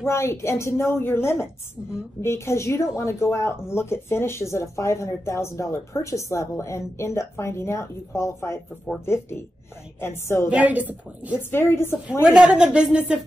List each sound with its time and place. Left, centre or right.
0.0 s a woman's voice: left
10.5 s a woman's voice: right
11.5 s a woman's voice: left
12.3 s a woman's voice: centre